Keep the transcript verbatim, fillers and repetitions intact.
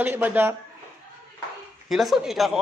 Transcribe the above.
Dali ba da? Hilason ika ko.